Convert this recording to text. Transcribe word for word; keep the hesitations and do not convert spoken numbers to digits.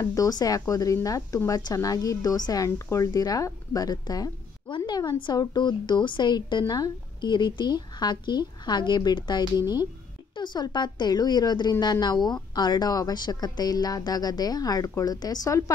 ದೋಸೆ ಹಾಕೋದ್ರಿಂದ ತುಂಬ ಚೆನ್ನಾಗಿ ದೋಸೆ ಅಂಟ್ಕೊಳ್ದಿರ ಬರುತ್ತೆ. ಒಂದೇ ಒಂದು ಸೌಟು ದೋಸೆ ಹಿಟ್ಟನ್ನು ಈ ರೀತಿ ಹಾಕಿ ಹಾಗೆ ಬಿಡ್ತಾ ಇದ್ದೀನಿ. ಹಿಟ್ಟು ಸ್ವಲ್ಪ ತೆಳು ಇರೋದ್ರಿಂದ ನಾವು ಹರಡೋ ಅವಶ್ಯಕತೆ ಇಲ್ಲ, ಅದಾಗದೇ ಹರಡ್ಕೊಳ್ಳುತ್ತೆ. ಸ್ವಲ್ಪ.